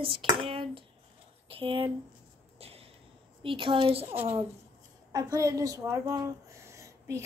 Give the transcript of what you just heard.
This can because I put it in this water bottle.